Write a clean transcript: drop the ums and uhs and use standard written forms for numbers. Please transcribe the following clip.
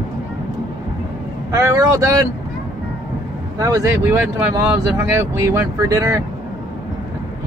All right, we're all done. That was it. We went to my mom's and hung out. We went for dinner.